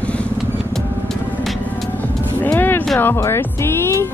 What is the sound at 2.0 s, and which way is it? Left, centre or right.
Music, left.